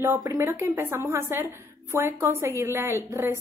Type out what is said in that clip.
Lo primero que empezamos a hacer fue conseguirle a él.